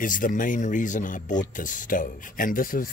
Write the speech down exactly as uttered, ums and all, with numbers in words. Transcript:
Is the main reason I bought this stove. And this is